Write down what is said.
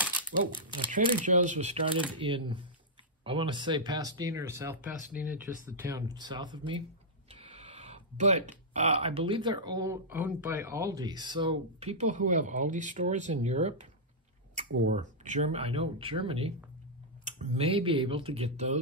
Whoa, now Trader Joe's was started in, I want to say Pasadena or South Pasadena, just the town south of me. But I believe they're owned by Aldi. So people who have Aldi stores in Europe or Germany, I know Germany, may be able to get those.